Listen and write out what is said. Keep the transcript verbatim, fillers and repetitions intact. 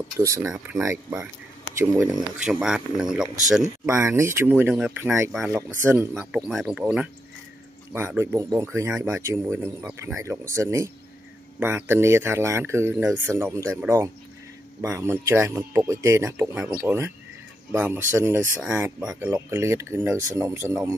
ទស្សនាផ្នែកបាទជាមួយនឹងខ្ញុំបាទនិងឡុកម៉ាស៊ីនបាទនេះជាមួយនឹងផ្នែកបាទឡុកម៉ាស៊ីនបាទពុកម៉ែបងប្អូនណាបាទដូចបងបងឃើញហើយបាទជាមួយនឹងបាទផ្នែកឡុកម៉ាស៊ីននេះបាទធានាថាឡានគឺនៅសនំតែម្ដងបាទមិនច្រេះមិនពុកអីទេណាពុកម៉ែបងប្អូនណាបាទម៉ាស៊ីននៅស្អាតបាទក្លុកក្លៀតគឺនៅសនំសនំ។